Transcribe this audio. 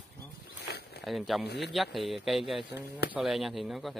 Tại mình trồng ít dắt thì cây nó so le nha, thì nó có thể.